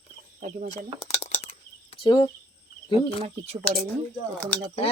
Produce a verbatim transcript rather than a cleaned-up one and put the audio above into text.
কাকিমা চলো। চুপ। কাকিমার কিচ্ছু পড়েনি প্রথম ধাপে।